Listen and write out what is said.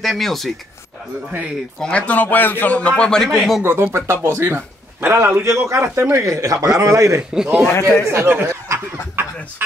Music. Sí, con esto no puedes venir con un bongotón para esta bocina. Mira, la luz llegó cara este mes, que apagaron el aire. No, es que.